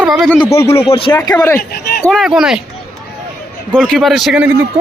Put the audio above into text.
ভাবে কিন্তু গোলগুলো করছে, একেবারে কোনায় কোনায় গোলকিপারের সেখানে কিন্তু।